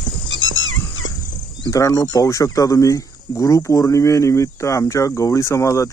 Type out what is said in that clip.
मित्रांनो, पाहू शकता तुम्ही, गुरुपौर्णिमेनिमित्त आमच्या गवळी समाजातील.